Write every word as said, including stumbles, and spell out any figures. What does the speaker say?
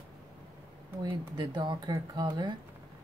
with the darker color.